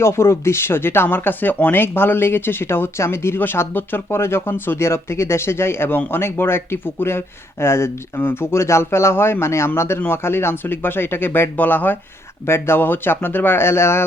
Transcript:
অপরূপ দৃশ্য যেটা আমার কাছে অনেক ভালো লেগেছে সেটা হচ্ছে আমি দীর্ঘ 7 বছর পরে যখন সৌদি আরব থেকে দেশে যাই এবং অনেক বড় একটি পুকুরে জাল ফেলা হয়, মানে আমাদের নোয়াখালীর আঞ্চলিক ভাষায় এটাকে ব্যাট বলা হয়, ব্যাট দেওয়া হচ্ছে। আপনাদের।